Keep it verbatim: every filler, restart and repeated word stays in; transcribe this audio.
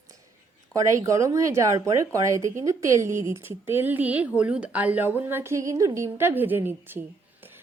কড়াই গরম হয়ে যাওয়ার পরে কড়াইতে কিন্তু তেল দিয়ে দিচ্ছি। তেল দিয়ে হলুদ আর লবণ মাখিয়ে কিন্তু ডিমটা ভেজে নিচ্ছি।